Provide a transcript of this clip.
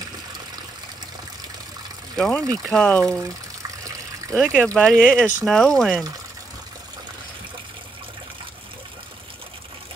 It's gonna be cold. Look at buddy, it is snowing.